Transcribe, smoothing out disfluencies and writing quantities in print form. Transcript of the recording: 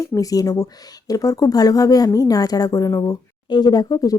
মিশিয়ে নেবো। এরপর খুব ভালোভাবে আমি নাড়াচাড়া করে নেবো। এই যে দেখো, কিছু।